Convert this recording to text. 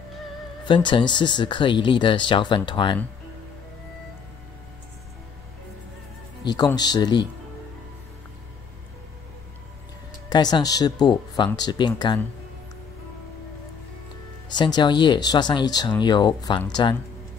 分成40克一粒的小粉团，一共10粒。盖上湿布，防止变干。香蕉叶刷上一层油，防粘。